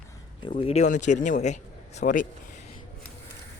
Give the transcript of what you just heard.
Video ഒന്ന് ചെരിഞ്ഞു പോയേ, സോറി.